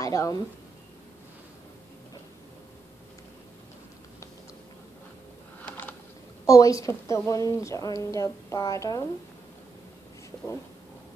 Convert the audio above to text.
Bottom. Always put the ones on the bottom. So.